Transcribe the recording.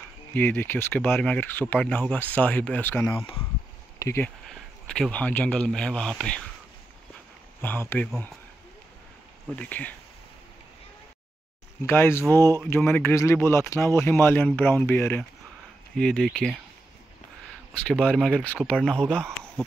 ये देखिए, उसके बारे में अगर किसको पढ़ना होगा, साहिब है उसका नाम, ठीक है। उसके वहाँ जंगल में है, वहाँ पे वो देखिए गाइस, वो जो मैंने ग्रिजली बोला था ना, वो Himalayan brown bear है। ये देखिए, उसके बारे में अगर किसको पढ़ना होगा वो।